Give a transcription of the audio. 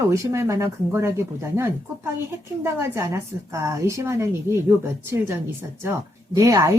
의심할 만한 근거라기보다는 쿠팡이 해킹당하지 않았을까 의심하는 일이 요 며칠 전 있었죠. 내